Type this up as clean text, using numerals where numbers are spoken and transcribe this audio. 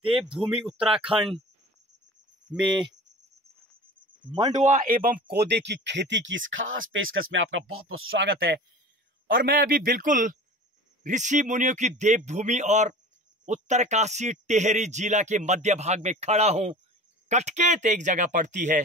देवभूमि उत्तराखंड में मंडुआ एवं कोदे की खेती की इस खास पेशकश में आपका बहुत बहुत स्वागत है। और मैं अभी बिल्कुल ऋषि मुनियों की देवभूमि और उत्तरकाशी टिहरी जिला के मध्य भाग में खड़ा हूं। कटकेत एक जगह पड़ती है।